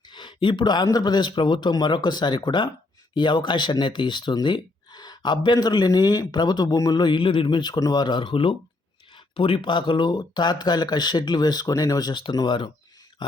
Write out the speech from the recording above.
ఇప్పుడు ఆంధ్రప్రదేశ్ ప్రభుత్వం మరొకసారి కూడా ఈ అవకాశాన్ని అయితే ఇస్తుంది. అభ్యంతరం లేని ప్రభుత్వ భూముల్లో ఇల్లు నిర్మించుకున్న వారు అర్హులు. పూరిపాకలు, తాత్కాలిక షెడ్లు వేసుకొని నివసిస్తున్నవారు.